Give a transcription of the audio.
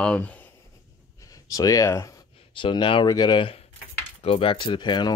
So yeah, so now we're gonna go back to the panel.